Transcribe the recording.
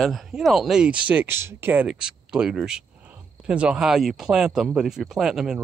You don't need 6 cat excluders. Depends on how you plant them, but if you're planting them in